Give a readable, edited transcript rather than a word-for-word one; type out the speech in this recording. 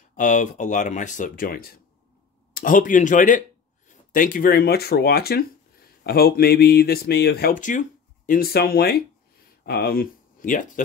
of a lot of my slip joints. I hope you enjoyed it. Thank you very much for watching. I hope maybe this may have helped you in some way. Yeah,